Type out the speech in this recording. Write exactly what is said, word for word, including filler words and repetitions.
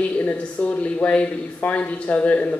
In a disorderly way, but you find each other in the